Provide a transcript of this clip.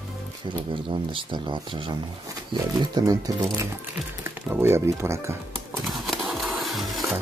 Quiero ver dónde está la otra ranura. Ya directamente lo voy a abrir por acá. Con.